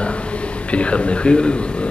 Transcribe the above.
Переходных игр.